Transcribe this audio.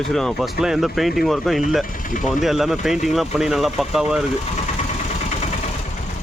வச்சுருக்காங்க. ஃபஸ்ட்லாம் எந்த பெயிண்டிங் ஒர்க்கும் இல்லை. இப்போ வந்து எல்லாமே பெயிண்டிங்லாம் பண்ணி நல்லா பக்காவாக இருக்குது.